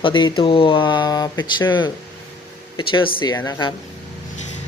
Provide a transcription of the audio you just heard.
พอดีตัว pressure เสียนะครับ